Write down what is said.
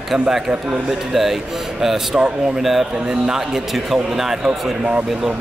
Come back up a little bit today, start warming up, and then not get too cold tonight. Hopefully tomorrow will be a little bit.